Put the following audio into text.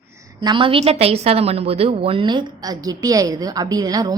நம்ம வீட்டில் தயிர் சாதம் பண்ணும்போது ஒன்று கெட்டியாயிருது, அப்படி இல்லைன்னா.